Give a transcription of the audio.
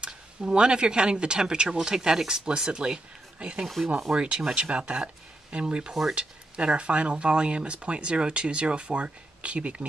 1 if you're counting the temperature, we'll take that explicitly. I think we won't worry too much about that and report that our final volume is 0.0204 cubic meters.